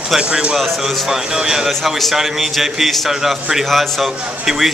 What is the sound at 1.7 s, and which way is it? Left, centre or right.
Speech, centre.